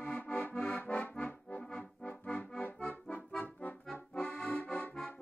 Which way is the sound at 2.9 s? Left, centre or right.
Left.